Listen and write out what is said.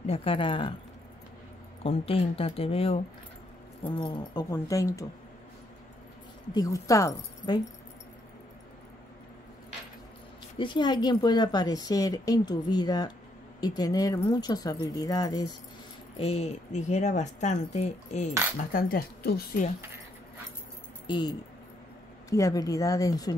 La cara contenta, te veo como o contento, disgustado, ¿ves? Dice, alguien puede aparecer en tu vida y tener muchas habilidades, dijera bastante astucia y habilidad en su